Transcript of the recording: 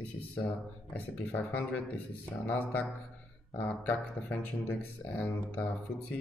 This is S&P 500, this is Nasdaq, CAC, the French index, and FTSE.